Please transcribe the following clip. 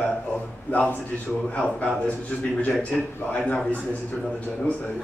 Of Lancet Digital Health about this, which has been rejected, but I've now resubmitted to another journal, so.